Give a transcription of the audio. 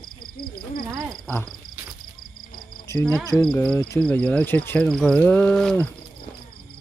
À chứ nhá chứ người giờ lấy chết chết rồi cơ.